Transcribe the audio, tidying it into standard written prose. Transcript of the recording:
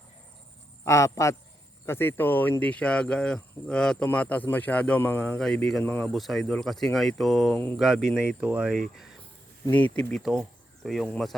Apat. Kasi ito hindi siya tumataas masyado, mga kaibigan, mga boss idol. Kasi nga itong gabi na ito ay native ito. Ito yung